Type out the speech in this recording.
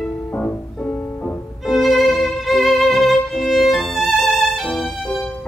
(no speech)